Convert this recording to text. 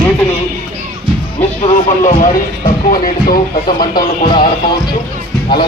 నీటిని మిస్ట్ రూపంలో వాడి తక్కువ నీటితో పెద్ద మంటలను కూడా ఆర్పవచ్చు. అలాగే.